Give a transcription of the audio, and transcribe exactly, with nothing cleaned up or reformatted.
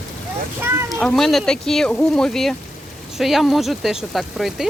А в мене такі гумові, що я можу теж отак пройти.